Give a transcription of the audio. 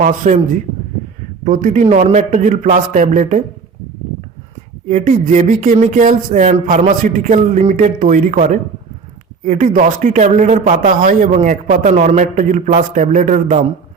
500 mg প্রতিটি নরমেট্রোজিল plus ট্যাবলেটে। এটি JB chemicals and pharmaceutical limited তৈরি করে। এটি 10টি ট্যাবলেটের পাতা হয় এবং এক পাতা নরমেট্রোজিল প্লাস ট্যাবলেটের দাম।